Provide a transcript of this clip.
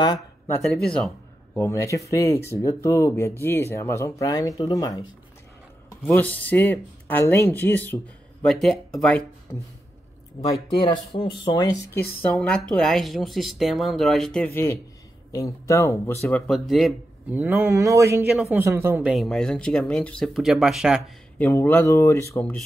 Na televisão, como Netflix, o YouTube, a Disney, a Amazon Prime e tudo mais. Você, além disso, vai ter as funções que são naturais de um sistema Android TV. Então, você vai poder, não, hoje em dia não funciona tão bem, mas antigamente você podia baixar emuladores como